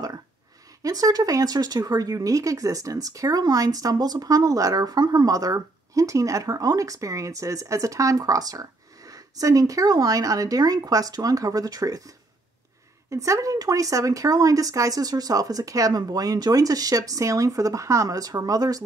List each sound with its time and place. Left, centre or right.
0.8 s speech: right
13.1 s speech: right